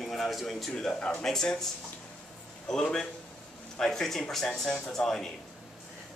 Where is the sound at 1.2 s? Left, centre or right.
Centre.